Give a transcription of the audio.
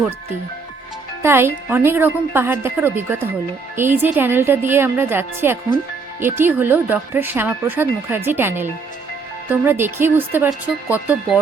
ভর্তি। তাই অনেক রকম পাহাড় দেখার অভিজ্ঞতা হলো। এই যে ট্যানেলটা দিয়ে আমরা যাচ্ছি এখন, এটি হলো ডক্টর শ্যামাপ্রসাদ মুখার্জি ট্যানেল। তোমরা দেখেই বুঝতে পারছো কত বড়।